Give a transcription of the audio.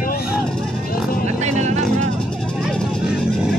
Antay na lang na.